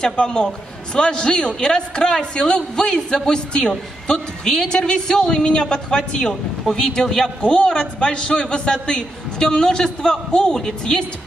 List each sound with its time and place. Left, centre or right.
0.0 s a man's voice: left